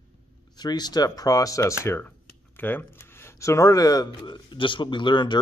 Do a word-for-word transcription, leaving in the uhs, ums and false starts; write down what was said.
Three-step process here, okay? So in order to, just what we learned